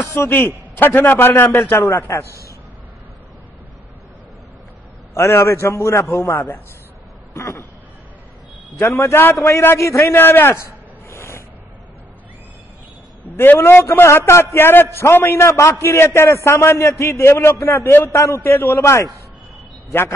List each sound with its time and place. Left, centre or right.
0.0 s a man's voice: left
0.7 s a man's voice: left
5.1 s a man's voice: left
8.7 s a man's voice: left
13.4 s a man's voice: left